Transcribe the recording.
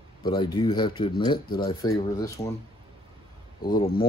But I do have to admit that I favor this one a little more.